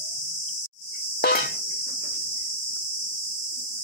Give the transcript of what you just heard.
(no speech)